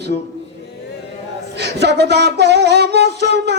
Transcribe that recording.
জাগো জাগো মুসলমান।